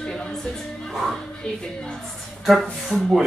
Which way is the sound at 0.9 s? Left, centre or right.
Centre.